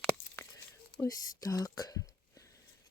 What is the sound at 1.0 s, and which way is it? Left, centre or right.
Speech, left.